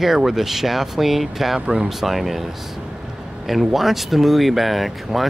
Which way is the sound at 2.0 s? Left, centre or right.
Centre.